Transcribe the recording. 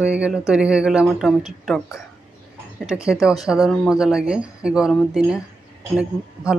হয়ে গেল, তৈরি হয়ে গেল আমার টমেটোর টক। এটা খেতে অসাধারণ মজা লাগে এই গরমের দিনে, অনেক ভালো।